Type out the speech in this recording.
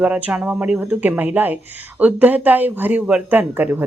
દ્વારા જાણવા મળ્યું હતું કે મહિલાએ ઉદ્ધતાએ ભર્યું વર્તન કર્યું હતું.